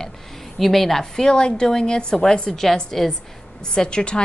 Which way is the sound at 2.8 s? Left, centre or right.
Centre.